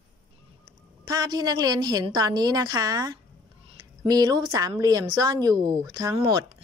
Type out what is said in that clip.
ภาพที่นักเรียนเห็นตอนนี้นะคะ มีรูปสามเหลี่ยมซ่อนอยู่ทั้งหมด